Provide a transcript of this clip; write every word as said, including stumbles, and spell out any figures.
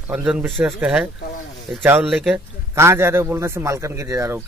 अंजन विश्वास का है, ये चावल लेके कहाँ जा रहे हो बोलने से मालकानगिरी जा रहा हूँ।